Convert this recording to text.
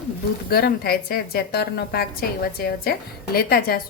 દૂધ ગરમ થાય છે, જે તરનો ભાગ છે એ વચ્ચે વચ્ચે લેતા જાશું.